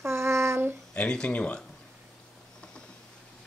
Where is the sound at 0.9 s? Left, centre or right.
Left.